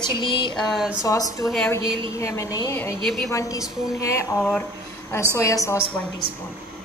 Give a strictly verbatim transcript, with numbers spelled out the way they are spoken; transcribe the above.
Chilli sauce जो है ये ली है मैंने, ये भी वन टीस्पून है और soya sauce one teaspoon.